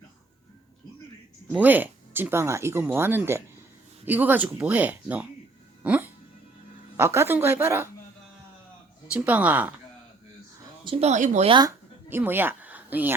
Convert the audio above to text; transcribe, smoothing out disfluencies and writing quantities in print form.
뭐해? 찐빵아, 이거 뭐 하는데? 이거 가지고 뭐해, 너? 응? 아까 던 거 해봐라. 찐빵아. 찐빵아, 이거 뭐야? 이 뭐야?